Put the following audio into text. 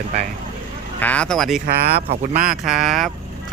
ไป ครับ สวัสดีครับ ขอบคุณมากครับ